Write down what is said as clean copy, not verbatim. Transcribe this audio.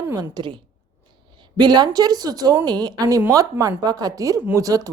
मंत्री. बिलांचेर सुचोवणी आनी मत मांडपा खातीर मुजतवाड.